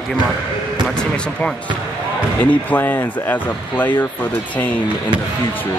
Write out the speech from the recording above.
Get my teammates some points. Any plans as a player for the team in the future?